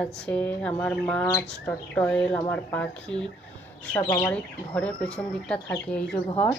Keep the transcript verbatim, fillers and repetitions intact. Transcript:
আছে, আমার মাছ, টটয়েল, আমার পাখি সব আমার এই ঘরের পেছন দিকটা থাকে। এই যে ঘর।